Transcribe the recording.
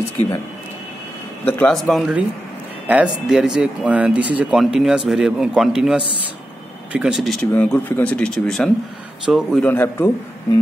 Given. The class boundary, as there is a this is a continuous variable, continuous frequency distribution, group frequency distribution, so we don't have to